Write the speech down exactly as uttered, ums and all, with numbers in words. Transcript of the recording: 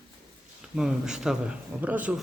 Tu mamy wystawę obrazów.